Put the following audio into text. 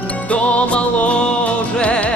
Кто моложе?